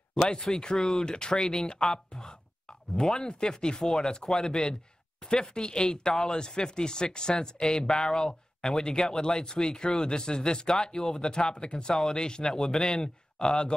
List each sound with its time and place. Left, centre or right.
0.1 s speech: left
0.7 s speech: centre
1.0 s speech: left
3.8 s speech: centre
4.5 s speech: left
7.9 s speech: centre